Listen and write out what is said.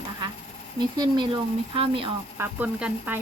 นะคะ มีขึ้นมีลงมีเข้ามีออกปะปนกันไป